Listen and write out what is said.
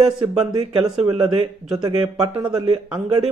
ಸಿಬ್ಬಂದಿ ಕೆಲಸವಿಲ್ಲದೆ ಜೊತೆಗೆ ಪಟ್ಟಣದಲ್ಲಿ ಅಂಗಡಿ.